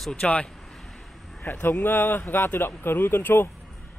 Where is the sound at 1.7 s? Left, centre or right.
Left.